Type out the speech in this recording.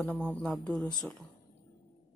Muhammadan abduhu wa rasuluhu.